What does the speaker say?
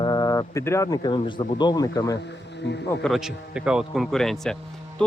підрядниками, між забудовниками. Ну, коротше, така от конкуренція. Тут.